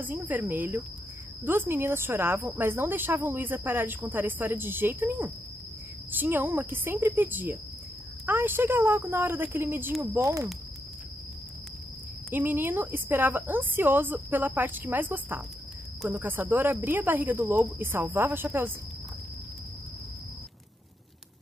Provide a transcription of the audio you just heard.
Vermelho. Duas meninas choravam, mas não deixavam Luísa parar de contar a história de jeito nenhum. Tinha uma que sempre pedia: "Ai, chega logo na hora daquele medinho bom." E menino esperava ansioso pela parte que mais gostava, quando o caçador abria a barriga do lobo e salvava Chapeuzinho.